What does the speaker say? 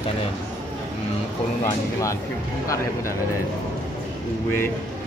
일단은 고는 아니지만 피부 평가를 해보자면은 오후에.